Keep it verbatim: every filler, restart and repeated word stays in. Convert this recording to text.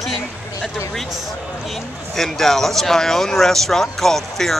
At the Ritz in In Dallas, my own restaurant called Fear.